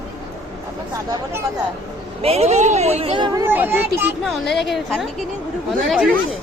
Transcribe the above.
দাদা বলে কথা। বেরো বেরো বেরো। টিকিট না অনলাইনে কেটেছে? ঠাম্মিকে নিয়ে ঘুরে ঘুরে। অনলাইনে কেটেছে।